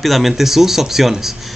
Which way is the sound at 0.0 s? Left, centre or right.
Centre.